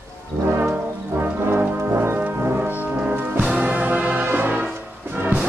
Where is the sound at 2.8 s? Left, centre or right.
Right.